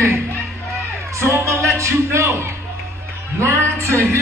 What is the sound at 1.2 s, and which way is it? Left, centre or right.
A man's voice, right.